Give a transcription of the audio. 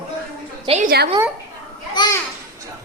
જયું જાવું.